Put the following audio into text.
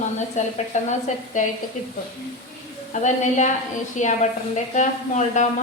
എന്ന് വെച്ചാൽ പെട്ടെന്ന് സെറ്റായിട്ട് കിട്ടും. അത് തന്നെയല്ല, ഷിയാ ബട്ടറിന്റെയൊക്കെ മോൾഡാകുമ്പോൾ.